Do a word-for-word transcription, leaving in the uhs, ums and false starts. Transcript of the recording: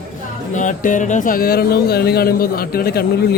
നാട്ടുകാരുടെ സഹകരണവും കാര്യം കാണുമ്പോൾ നാട്ടുകാരുടെ കണ്ണിലുണ്ണി.